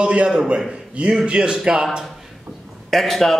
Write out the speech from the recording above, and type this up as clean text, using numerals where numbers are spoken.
The other way. You just got X'd out.